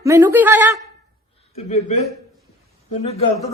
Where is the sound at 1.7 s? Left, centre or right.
Left.